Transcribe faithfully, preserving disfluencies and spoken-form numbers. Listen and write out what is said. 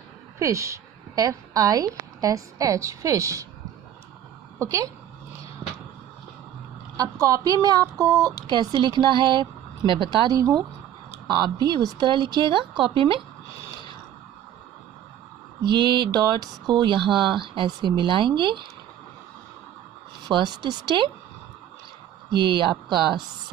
Fish, F I S H, fish. Okay, अब copy में आपको कैसे लिखना है मैं बता रही हूँ, आप भी उस तरह लिखिएगा कॉपी में। ये डॉट्स को यहाँ ऐसे मिलाएंगे, फर्स्ट स्टेप, ये आपका।